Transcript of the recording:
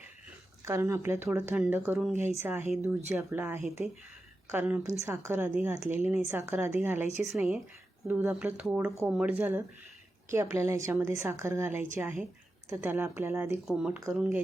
कारण आपल्याला थोडं थंड करून घ्यायचं आहे दूध जे आपलं आहे ते, कारण आपण साखर आधी घातलेली नाही, साखर आधी घालायचीच नाही आहे. दूध आपलं थोडं कोमट झालं की आपल्याला ह्याच्यामध्ये साखर घालायची आहे, तर त्याला आपल्याला आधी कोमट करून घ्यायचं.